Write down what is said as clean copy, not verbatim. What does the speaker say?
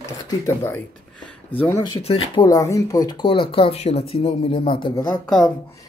תחתית הבית. זה אומר שצריך פה להרים פה את כל הקו של הצינור מלמטה, ורק קו.